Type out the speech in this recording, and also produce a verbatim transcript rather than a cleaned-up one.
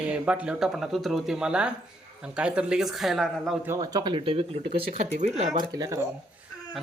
बाटल्या टपणात उतरवते मला आणि काय तर लगेच खायला आणायला लावते. हो, चॉकलेट बिकलेट कशी खाते भेटल्या बारकील्या करावं. आणि.